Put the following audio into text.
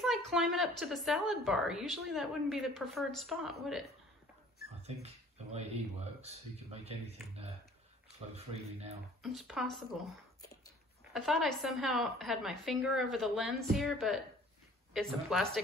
Like climbing up to the salad bar. Usually that wouldn't be the preferred spot, would it? I think the way he works, he can make anything flow freely now. It's possible. I thought I somehow had my finger over the lens here, but it's a plastic.